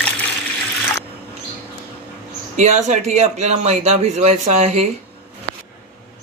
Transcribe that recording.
यासाठी आपल्याला मैदा भिजवायचा आहे.